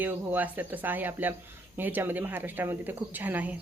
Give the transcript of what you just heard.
देवभव असतात तसं आहे आपल्या ह्याच्यामध्ये महाराष्ट्रामध्ये, ते खूप छान आहे.